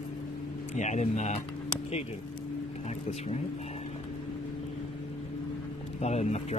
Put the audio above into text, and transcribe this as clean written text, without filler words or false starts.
Yeah, I didn't Cajun. Pack this right. Thought I had enough dry.